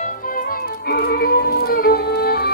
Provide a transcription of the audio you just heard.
(no speech)